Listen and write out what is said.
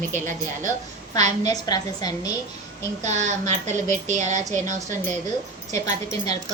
మీకు ఎలా చేయాలో 5 మినిట్స్ ప్రాసెస్ అండి. ఇంకా మడతలు పెట్టి అలా చేయనవసరం లేదు. చపాతీ పిండి.